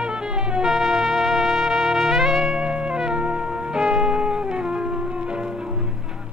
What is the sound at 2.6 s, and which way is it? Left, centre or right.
Music, right.